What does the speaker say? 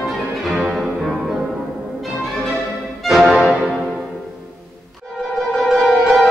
(no speech)